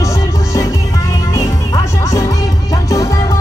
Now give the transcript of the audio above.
是不是爱你，好像是你常住在我。